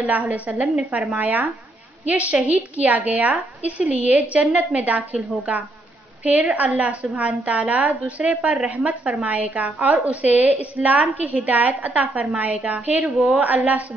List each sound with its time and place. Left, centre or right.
0.1 s a woman's voice: right
0.6 s a woman's voice: centre
1.1 s a woman's voice: right
13.0 s a woman's voice: centre
13.4 s a woman's voice: right